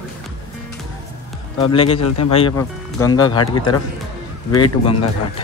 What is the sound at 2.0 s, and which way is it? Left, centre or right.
Speech, left.